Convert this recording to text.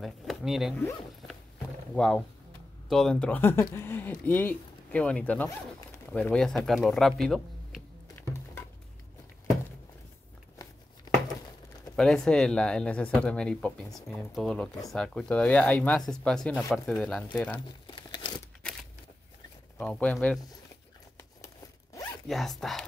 Miren. Wow. Todo entró. Y qué bonito, ¿no? A ver, voy a sacarlo rápido. Parece el neceser de Mary Poppins. Miren todo lo que saco. Y todavía hay más espacio en la parte delantera. Como pueden ver, ya está.